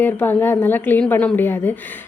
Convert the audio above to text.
இருப்பாங்க, அதனால க்ளீன் பண்ண முடியாது.